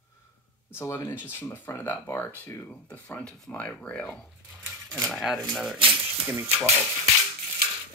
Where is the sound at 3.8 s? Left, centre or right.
Centre.